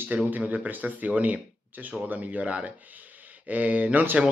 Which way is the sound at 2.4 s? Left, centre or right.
Right.